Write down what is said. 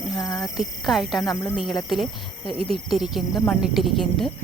തിക്കായിട്ടാണ് നമ്മൾ നീളത്തിൽ ഇതിട്ടിരിക്കുന്നത്, മണ്ണിട്ടിരിക്കുന്നത്.